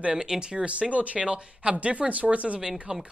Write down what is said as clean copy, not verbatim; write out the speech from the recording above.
Them into your single channel, have different sources of income.